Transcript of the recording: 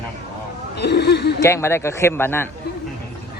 แกงมาได้ก็เข้มบานั่น.